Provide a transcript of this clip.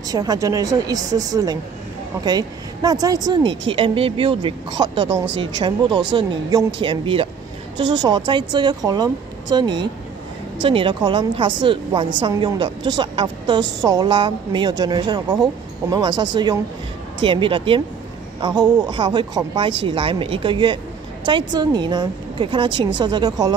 它 generation 1440，OK。那在这里 TNB bill record 的东西全部都是你用 TNB 的，就是说在这个 column 这里的 column 它是晚上用的，就是 after solar 没有 generation 过后，我们晚上是用 TNB 的电，然后它会 combine 起来每一个月。在这里呢，可以看到青色这个 column。